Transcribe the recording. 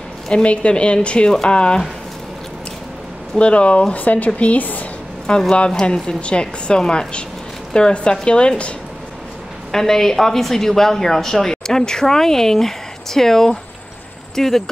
And make them into a little centerpiece. I love hens and chicks so much. They're a succulent and they obviously do well here. I'll show you. I'm trying to do the